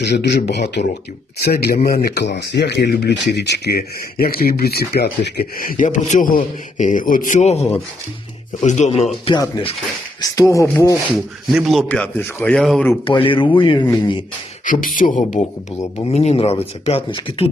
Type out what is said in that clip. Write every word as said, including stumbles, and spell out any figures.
Вже дуже багато років. Це для мене клас. Як я люблю ці річки, як я люблю ці п'ятнишки. Я по цього, е, оцього, ось давно п'ятнишко. З того боку не було п'ятнишко. А я говорю, поліруй мені, щоб з цього боку було, бо мені подобаються п'ятнишки. Тут.